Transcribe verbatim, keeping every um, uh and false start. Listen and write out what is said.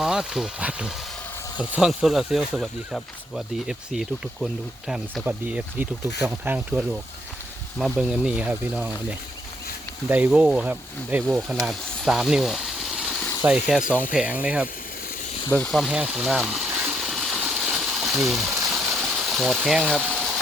อ๋อถูกปาถูก ซ่อนโซลาร์เซลล์สวัสดีครับ สวัสดี FC ทุกๆคนทุกท่าน สวัสดี FC ทุกๆช่องทางทั่วโลก มาเบิ่งกันนี่ครับพี่น้องเนี่ย ไดโวครับไดโวขนาด สาม นิ้ว ใส่แค่ สอง แผงเลยครับ เบิ่งความแห้งของน้ำนี่โหดแห้งครับ